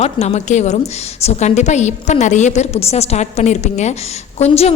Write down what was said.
நமக்கே வரும். ஸோ கண்டிப்பாக இப்போ நிறைய பேர் புதுசாக ஸ்டார்ட் பண்ணியிருப்பீங்க. கொஞ்சம்.